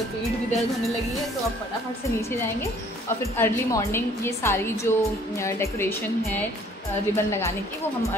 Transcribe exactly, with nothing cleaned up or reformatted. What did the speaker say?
पीठ भी दर्द होने लगी है, तो अब फटाफट से नीचे जाएंगे और फिर अर्ली मॉर्निंग ये सारी जो डेकोरेशन है रिबन लगाने की वो हम।